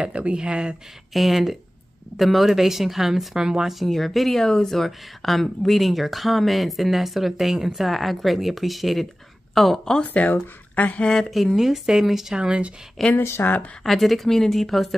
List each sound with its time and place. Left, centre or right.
0.0 s speech: right
1.1 s speech: centre
3.8 s speech: centre
10.0 s speech: left
11.0 s speech: centre
11.2 s speech: centre
12.4 s speech: right
13.0 s speech: centre
13.4 s speech: left
13.8 s speech: centre